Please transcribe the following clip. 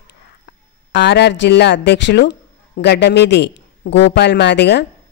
RR జిల్లా అధ్యక్షులు గడ్డమీది గోపాల్ మాదిగ.